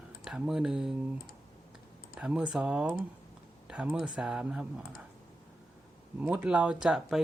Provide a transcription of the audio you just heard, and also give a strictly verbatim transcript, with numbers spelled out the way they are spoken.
Timer หนึ่ง timer สอง timer สามนะครับ สมมุติเราจะไป